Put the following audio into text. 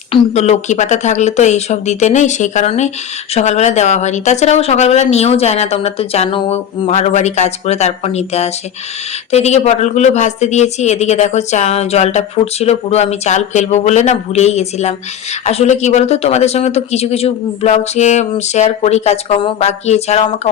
তো লক্ষ্মী পাতা থাকলে তো এইসব দিতে নেই, সেই কারণে সকালবেলা দেওয়া হয়নি। তাছাড়া ও সকালবেলা নিয়েও যায় না, তোমরা তো জানো, ও আরো বাড়ি কাজ করে তারপর নিতে আসে। তো এদিকে পটলগুলো ভাজতে দিয়েছি, এদিকে দেখো জলটা ফুটছিল পুরো, আমি চাল ফেলবো বলে না ভুলেই গেছিলাম। আসলে কি বলতো, তোমাদের সঙ্গে তো কিছু কিছু ব্লগ শেয়ার করি কাজকর্ম, বাকি এছাড়াও আমাকে।